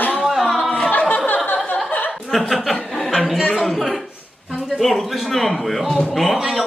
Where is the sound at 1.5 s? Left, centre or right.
Left.